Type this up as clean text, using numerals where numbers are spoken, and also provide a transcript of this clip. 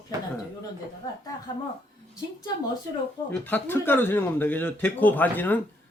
편하죠. 이런 데다가 딱 하면 진짜 멋스럽고 이거 다 특가로 드리는 겁니다. 그래서 데코 바지는.